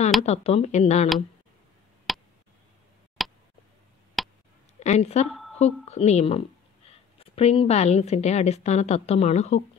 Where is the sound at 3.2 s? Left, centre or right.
Centre.